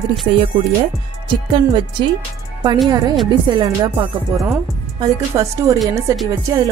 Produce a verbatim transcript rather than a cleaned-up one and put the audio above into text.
மாதிரி செய்யக்கூடிய சிக்கன் வச்சு பணியாரம் எப்படி செய்யலான்னு தான் பார்க்க போகிறோம். அதுக்கு ஃபஸ்ட்டு ஒரு எண்ணெய் சட்டி வச்சு அதில்